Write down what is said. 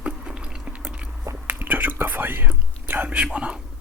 Çocuk kafayı gelmiş bana.